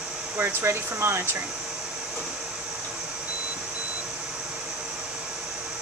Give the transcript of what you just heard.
Where it's ready for monitoring.